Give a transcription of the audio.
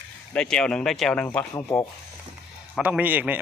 ได้แจวหนึ่งได้แจวหนึ่งปะลุงโปก มันต้องมีอีกนี่